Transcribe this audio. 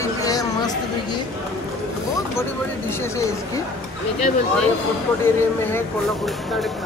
है मस्त पैकी, बहुत बड़ी बड़ी डिशेस है इसकी। मैं क्या बोलते और ये food court area में है कोल्हापुरी तड़का।